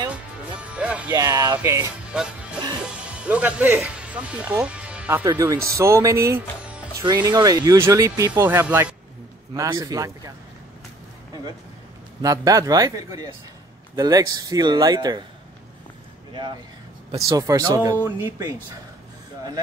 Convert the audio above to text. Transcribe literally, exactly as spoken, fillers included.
Yeah. Yeah, okay. But look at me. Some people, after doing so many training already, usually people have like massive lactic acid. I'm good. Not bad, right? I feel good, yes. The legs feel lighter. Yeah. But so far so good. No knee pains.